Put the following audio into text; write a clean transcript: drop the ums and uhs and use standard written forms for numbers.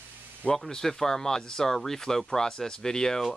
Welcome to Spitfire Mods. This is our reflow process video.